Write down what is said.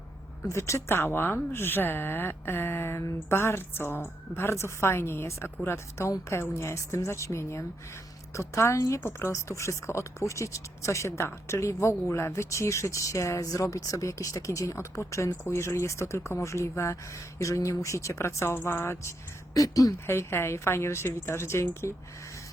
Wyczytałam, że bardzo, bardzo fajnie jest akurat w tą pełnię z tym zaćmieniem totalnie po prostu wszystko odpuścić, co się da, czyli w ogóle wyciszyć się, zrobić sobie jakiś taki dzień odpoczynku, jeżeli jest to tylko możliwe, jeżeli nie musicie pracować. Hej, hej, fajnie, że się witasz, dzięki.